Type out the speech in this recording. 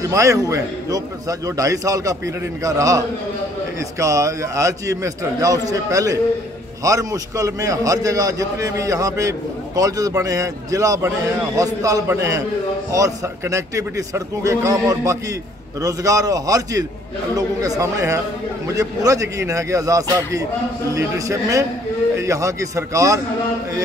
आजमाए हुए हैं। जो 2.5 साल का पीरियड इनका रहा इसका as chief minister या उससे पहले, हर मुश्किल में हर जगह जितने भी यहाँ पे कॉलेजेस बने हैं, जिला बने हैं, अस्पताल बने हैं और कनेक्टिविटी, सड़कों के काम और बाकी रोज़गार और हर चीज़ लोगों के सामने है। मुझे पूरा यकीन है कि आज़ाद साहब की लीडरशिप में यहाँ की सरकार।